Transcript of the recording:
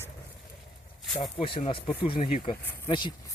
Так, ось у нас потужна гілка. Значить,